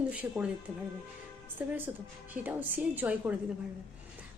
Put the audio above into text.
কিন্তু সে করে দিতে পারবে, বুঝতে পেরেছো তো? সেটাও সে জয় করে দিতে পারবে।